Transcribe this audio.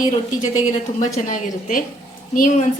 ರೊಟ್ಟಿ ಜೊತೆಗೆಲ್ಲ ತುಂಬ ಚೆನ್ನಾಗಿರುತ್ತೆ. ನೀವು ಒಂದು.